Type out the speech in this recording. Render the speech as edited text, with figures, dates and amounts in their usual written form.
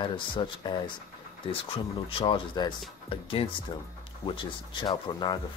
Matters such as there's criminal charges that's against them, which is child pornography.